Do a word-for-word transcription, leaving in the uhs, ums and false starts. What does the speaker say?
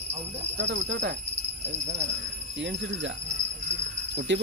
വിട്ടോട്ടെ വിട്ടോട്ടെ, അത് ഇതാണ്. ക്ഷീണിച്ചിട്ടില്ല കുട്ടി.